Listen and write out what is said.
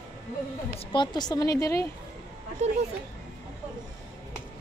Sapatos naman ni dire. Ito lang.